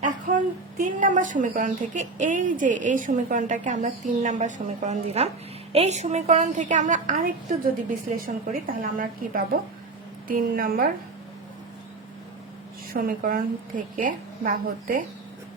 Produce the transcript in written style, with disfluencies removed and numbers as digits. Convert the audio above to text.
এখন 3 নাম্বার সমীকরণ থেকে, এই যে এই সমীকরণটাকে আমরা 3 নাম্বার সমীকরণ দিলাম, এই সমীকরণ থেকে আমরা আরেকটু যদি বিশ্লেষণ করি তাহলে আমরা কি পাবো? 3 নাম্বার সমীকরণ থেকে বা হতে।